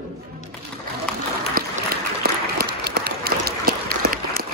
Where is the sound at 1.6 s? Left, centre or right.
Right.